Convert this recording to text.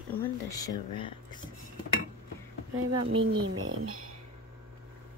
I wanted to show Rex. What about Mingy Ming?